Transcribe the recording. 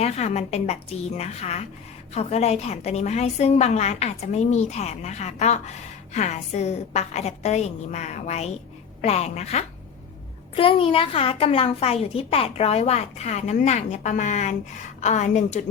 ค่ะมันเป็นแบบจีนนะคะ เขาก็เลยแถมตัวนี้มาให้ซึ่งบางร้านอาจจะไม่มีแถมนะคะ ก็ หาซื้อปลั๊กอะแดปเตอร์อย่างนี้มาไว้แปลงนะคะ เครื่องนี้นะคะกำลังไฟอยู่ที่ 800 วัตต์ค่ะ น้ำหนักเนี่ยประมาณ